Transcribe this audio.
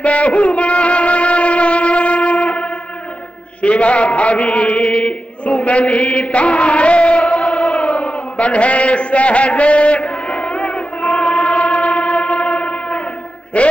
बहुमा। सेवा भावी सुबली तारो बढ़े सहज।